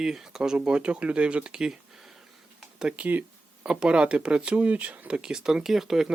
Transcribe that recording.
Кажу, багатьох людей вже такі апарати працюють, такі станки, хто як.